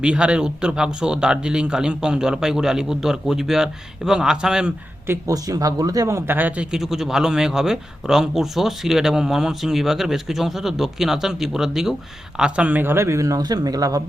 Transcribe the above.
বিহারের উত্তর ভাগ সহ দার্জিলিং, কালিম্পং, জলপাইগুড়ি, আলিপুরদুয়ার, কোচবিহার এবং আসামের ঠিক পশ্চিম ভাগগুলোতে। এবং দেখা যাচ্ছে কিছু কিছু ভালো মেঘ হবে রংপুর সহ সিলেট এবং ময়মনসিংহ বিভাগের বেশ কিছু অংশ। তো দক্ষিণ আসাম, ত্রিপুরার দিকেও, আসাম, মেঘালয় বিভিন্ন অংশে মেঘলা ভাব।